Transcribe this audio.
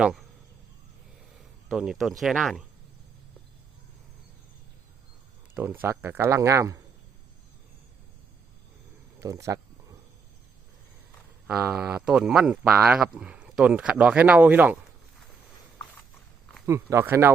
น้อง ต้นนี้ต้นแค่หน้านี่ ต้นสักก็กำลังงาม ต้นสัก ต้นมั่นป่าครับต้นดอกไข่เน่าพี่น้อง ดอกไข่เน่า